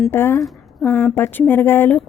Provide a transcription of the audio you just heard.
పచ్చిమిరకాయలు.